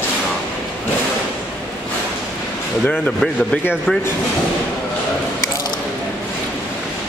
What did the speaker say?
They're in the bridge, the big ass bridge?